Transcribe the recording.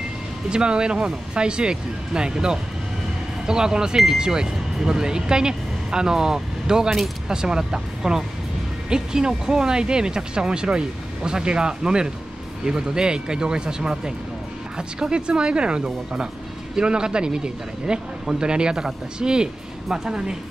一番上の方の最終駅なんやけど、そこはこの千里中央駅ということで、一回ね、動画にさせてもらったこの駅の構内でめちゃくちゃ面白いお酒が飲めるということで、一回動画にさせてもらったんやけど、8ヶ月前ぐらいの動画かな、いろんな方に見ていただいてね、本当にありがたかったし、まあただね。